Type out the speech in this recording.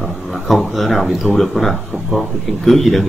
Là không thể nào nghiệm thu được đó là không có cái căn cứ gì để.